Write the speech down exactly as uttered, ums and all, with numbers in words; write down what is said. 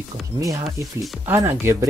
Mija y Flip. Ana Gebre.